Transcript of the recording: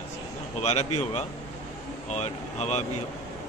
ना, गुब्बारा भी होगा और हवा भी।